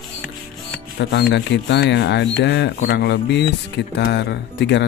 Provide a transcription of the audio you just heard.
Tetangga kita yang ada kurang lebih sekitar 300.